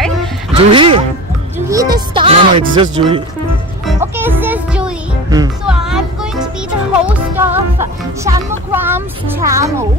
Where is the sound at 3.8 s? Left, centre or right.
Centre.